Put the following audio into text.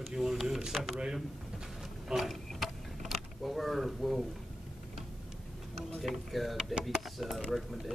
What you wanna do is separate them, fine. Well, we'll take Debbie's recommendation.